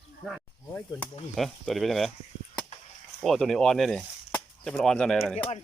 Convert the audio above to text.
นั่น โอ้ย ตัวนี้บ่มี ฮะ ตัวนี้เป็นจังได๋ โอ้ ตัวนี้อ่อนเนี่ยนี่ จะเป็นอ่อนจังได๋ล่ะนี่ อ่อน